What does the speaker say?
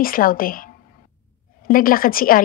Miss Laude. Naglakad si Ari.